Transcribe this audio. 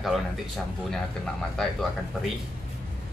Kalau nanti shampoo-nya kena mata itu akan perih.